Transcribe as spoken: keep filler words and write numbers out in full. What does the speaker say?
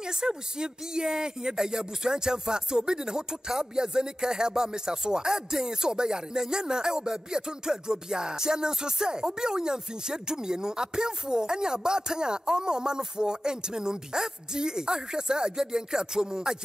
Sɛ abusua biara hia. Ɛyɛ abusua nkyɛnfa sɛ obi de ne ho to Taabea Zenicare Herbal Mixture so a, ɛden sɛ ɔbɛyare na ɛnyɛ na ɛwɔ baabi a ɛtontɔn aduro biara. Hyɛ no nso sɛ obi a onya mfinhyia du mmienu, apemfoɔ ne abaatan a ɔma ɔmanofoɔ ntumi nom bi. F D A ahwehwɛ saa adwadeɛ nkratoɔ mu agye.